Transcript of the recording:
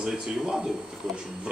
Опозицією і владою, такою, щоб в